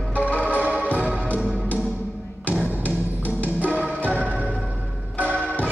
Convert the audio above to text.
(no speech)